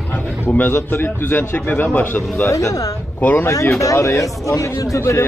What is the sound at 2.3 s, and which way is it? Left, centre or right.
Speech, left.